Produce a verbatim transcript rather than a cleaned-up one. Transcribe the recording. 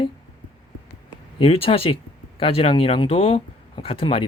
일 차식까지랑이랑도 같은 말이.